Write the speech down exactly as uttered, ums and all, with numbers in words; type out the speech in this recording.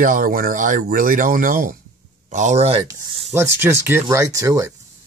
Dollar winner? I really don't know. All right, let's just get right to it.